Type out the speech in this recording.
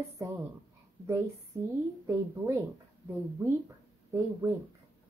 The same. They see, they blink, they weep, they wink.